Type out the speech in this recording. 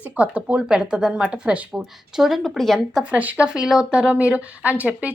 కొత్త పూలు పెడుతుంది అనమాట, ఫ్రెష్ పూలు. చూడండి ఇప్పుడు ఎంత ఫ్రెష్గా ఫీల్ అవుతారో మీరు అని చెప్పి.